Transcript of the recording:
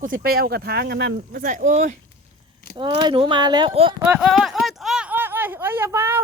กูสิไปเอากระถางอันนั้นมาใส่โอ้ย โอ้ยหนูมาแล้วโอ้ยโอ้ยโอ้ยโอ้ยโอ้ยโอ้ยโอ้ยโอ้ยอย่าเฝ้า